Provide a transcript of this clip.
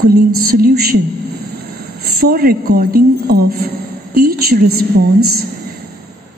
Choline solution. For recording of each response,